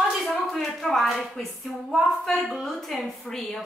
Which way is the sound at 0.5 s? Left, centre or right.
Centre.